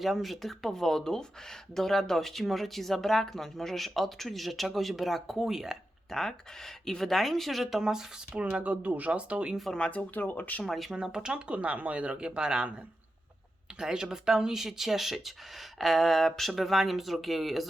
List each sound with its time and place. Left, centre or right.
0.0 s speech: centre
6.1 s speech: centre
8.4 s speech: right
9.7 s speech: left
10.6 s speech: centre
10.9 s speech: centre
13.7 s speech: centre